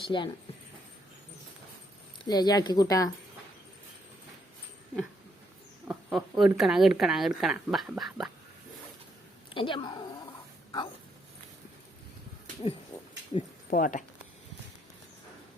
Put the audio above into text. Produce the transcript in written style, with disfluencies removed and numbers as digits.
ാണ് അല്ലേ ജാക്കിക്കുട്ടാ? ഓ, എടുക്കണം എടുക്കണം എടുക്കണം. ബാ ബാ ബാ. എന്റെ അമ്മോ. പോട്ടെ.